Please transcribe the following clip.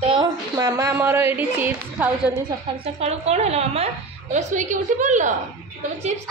ତ ମାମା ଆମର ଏଇଠି ଚିପ୍ସ ଖାଉଛନ୍ତି ସକାଳୁ ସକାଳୁ। କ'ଣ ହେଲା ମାମା, ତମେ ଶୋଇକି ଉଠି ପଡ଼ିଲ? ତମେ ଚିପ୍ସ।